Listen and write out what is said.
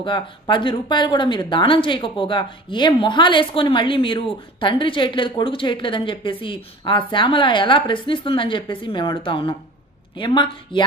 10 రూపాయలు కూడా మీరు దానం చేయకపోగా ఏ మొహాలు వేసుకొని మళ్ళీ మీరు తండ్రి చేయట్లేదు కొడుకు చేయట్లేదు అని చెప్పేసి ఆ శ్యామల ఎలా ప్రశ్నిస్తుందని చెప్పేసి మేము అడుగుతా ఉన్నాం. ఏమ్మా,